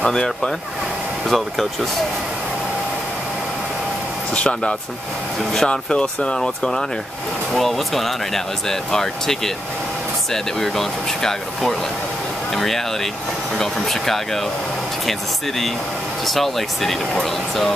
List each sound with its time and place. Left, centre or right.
0.0 s speech: centre
4.3 s speech: left; by 17.7 s centre